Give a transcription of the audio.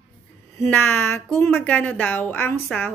Na kung magkano daw ang sahod.